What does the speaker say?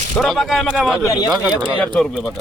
કરો પાકા, એમાં કઈ વાંધો નહીં. 1100 રૂપિયા પાકા.